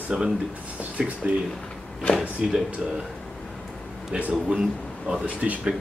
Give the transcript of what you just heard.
6th day, you can see that there's a wound or the stitch break.